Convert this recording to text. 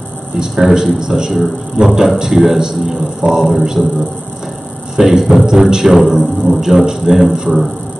These Pharisees and such are looked up to as the fathers of the faith, but their children will judge them for